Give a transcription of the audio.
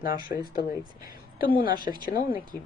Нашої столиці. Тому наших чиновників.